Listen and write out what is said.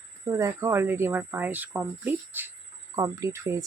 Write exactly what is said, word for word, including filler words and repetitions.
তো দেখো, অলরেডি আমার পায়েস কমপ্লিট কমপ্লিট হয়েছে।